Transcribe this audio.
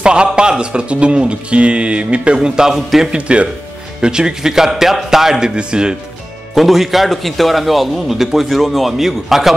Farrapadas para todo mundo que me perguntava o tempo inteiro. Eu tive que ficar até a tarde desse jeito. Quando o Ricardo, que então era meu aluno, depois virou meu amigo, acabou